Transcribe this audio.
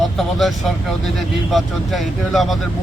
তত্ত্বাবধায়ক সরকার অধীনে নির্বাচন চাই, এটা হলো আমাদের।